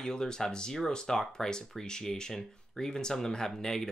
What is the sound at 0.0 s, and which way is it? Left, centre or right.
Speech, centre.